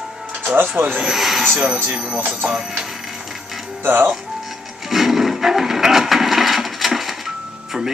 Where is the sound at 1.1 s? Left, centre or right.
Centre.